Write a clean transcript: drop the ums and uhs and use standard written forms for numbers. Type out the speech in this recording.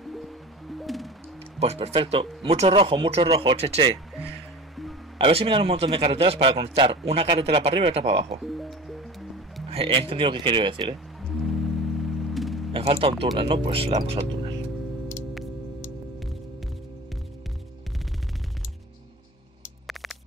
Pues perfecto. Mucho rojo, mucho rojo, cheche. A ver si me dan un montón de carreteras para conectar una carretera para arriba y otra para abajo. He entendido lo que quería decir, ¿eh? Me falta un túnel, ¿no? Pues le damos al túnel.